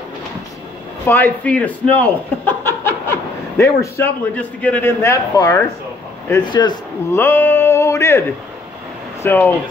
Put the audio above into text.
5 feet of snow. They were shoveling just to get it in that far. It's just loaded. So.